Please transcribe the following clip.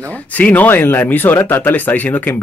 Sí, no, en la emisora Tata le está diciendo que